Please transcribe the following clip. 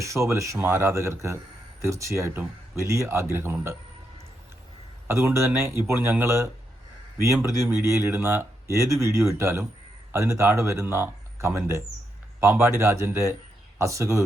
ലക്ഷോപലക്ഷം ആരാധകർക്ക് തീർച്ചയായിട്ടും വലിയ ആഗ്രഹമുണ്ട്. അതുകൊണ്ട് തന്നെ ഇപ്പോൾ ഞങ്ങൾ VM Pradeep മീഡിയയിലിടുന്ന ഏത് വീഡിയോ ഇട്ടാലും അതിന് താഴെ വരുന്ന കമൻറ്റ് പാമ്പാടി രാജന്റെ അസുഖ.